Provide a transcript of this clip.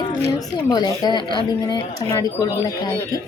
Museum പോലെയൊക്കെ അതിങ്ങനെ കണ്ണാടിക്കൂടിലൊക്കെ ആക്കി.